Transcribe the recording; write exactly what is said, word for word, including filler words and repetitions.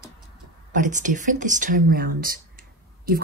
But it's different this time round. You've